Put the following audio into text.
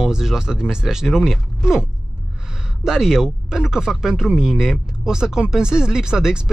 90% din meseriași din România. Nu! Dar eu, pentru că fac pentru mine, o să compensez lipsa de experiență.